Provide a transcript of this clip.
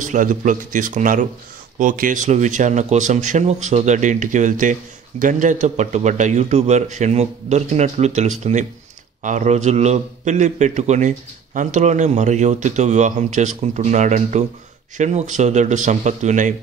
అదుపులోకి తీసుకున్నారు. ఓ కేసులో విచారణ కోసం షణ్ముఖ్ సోదరుడి ఇంటికి వెళ్తే గంజాయితో పట్టుబడ్డ యూట్యూబర్ షణ్ముఖ్ దొరికినట్లు తెలుస్తుంది. ఆ రోజుల్లో పెళ్లి పెట్టుకొని అంతలోనే మరో యువతితో వివాహం చేసుకుంటున్నాడంటూ షణ్ముఖ్ సోదరుడు సంపత్ వినయ్.